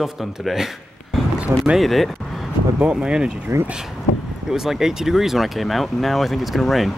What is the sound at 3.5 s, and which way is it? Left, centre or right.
Speech, right.